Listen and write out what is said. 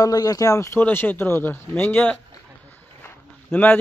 Akamiz to'lashaytiradi. Menga nima?